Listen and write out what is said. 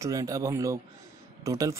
Student, अब हम लोग टोटल।